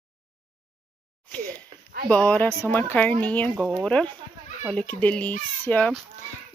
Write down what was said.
Bora assar uma carninha agora. Olha que delícia.